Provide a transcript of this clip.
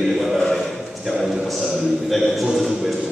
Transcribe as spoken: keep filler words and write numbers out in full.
Guardate, stiamo oltrepassando il limite. Ecco, forse su questo.